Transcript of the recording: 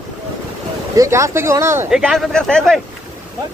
ಏ ಗ್ಯಾಸ್ ತೆಗಿ ಅಣ್ಣ. ಏ ಗ್ಯಾಸ್ ಬಂದ್ ಕರ್ ಸೈಯದ್ ಭಾಯ್.